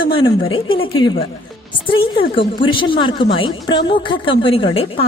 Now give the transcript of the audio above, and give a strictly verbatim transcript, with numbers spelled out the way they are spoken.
ശതമാനം വരെ വിലക്കിഴിവ്. സ്ത്രീകൾക്കും പുരുഷന്മാർക്കുമായി പ്രമുഖ കമ്പനികളുടെ.